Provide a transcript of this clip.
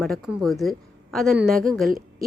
மடக்கும்போது அதன் நகங்கள்.